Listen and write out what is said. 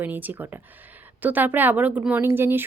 নিয়েছি কটা। তো তারপরে আবারও গুড মর্নিং জানিয়ে।